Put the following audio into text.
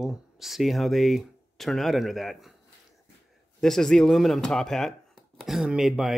We'll see how they turn out under that. This is the aluminum top hat made by